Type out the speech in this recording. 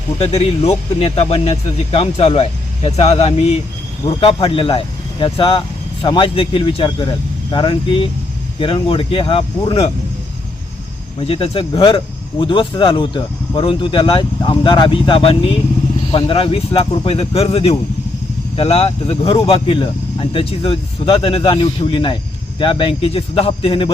कुठंतरी लोकनेता बनण्याचं जे काम चालू आहे, ह्याचा आज आम्ही बुरका फाडलेला आहे. ह्याचा समाज देखील विचार करेल, कारण की किरण घोडके हा पूर्ण म्हणजे त्याचं घर उद्ध्वस्त झालं होतं, परंतु त्याला आमदार अभिजित आबांनी 15-20 लाख रुपयाचं कर्ज देऊन त्याला त्याचं घर उभा केलं आणि त्याची जो सुद्धा त्यानं जाणीव ठेवली नाही. त्या बँकेचे सुद्धा हप्ते ह्याने.